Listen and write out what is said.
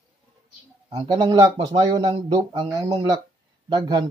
Ang kanang lock mas mayo nang ang imong lock daghan.